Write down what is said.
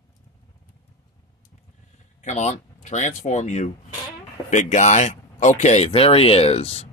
Come on, transform you, big guy. Okay, there he is.